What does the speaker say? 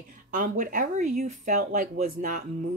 Whatever you felt like was not moving.